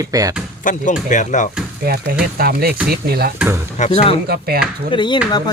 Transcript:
8 ฟันธง8แล้ว 8ก็เฮ็ดตามเลข10นี่ละ ครับ พี่น้อง 0กับ8 0 ก็ได้ยินว่าพ่อ